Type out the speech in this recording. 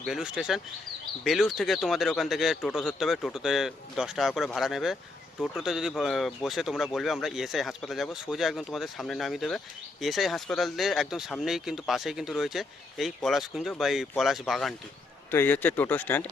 Belur station. Belur থেকে তোমাদের ওখান থেকে টোটো ধরতে হবে। টোটোতে 10 টাকা করে ভাড়া নেবে। টোটোতে যদি বসে তোমরা বলবে আমরা ESI হাসপাতাল যাবো, সোজা একদম তোমাদের সামনে নামিয়ে দেবে। ESI হাসপাতালের একদম সামনেই কিন্তু, পাশেই কিন্তু রয়েছে এই পলাশকুঞ্জ বা এই পলাশ বাগানটি। তো এই হচ্ছে টোটো স্ট্যান্ড।